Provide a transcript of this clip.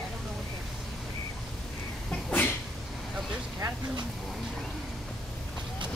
I don't know what they're. Oh, there's a caterpillar.